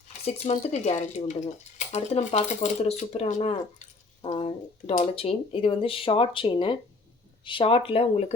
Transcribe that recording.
6 மந்த்துக்கு கேரண்டி உண்டுங்க. அடுத்து நம்ம பார்க்க போகிறது ஒரு சூப்பரான டாலர் செயின். இது வந்து ஷார்ட் செயின். ஷார்ட்டில் உங்களுக்கு.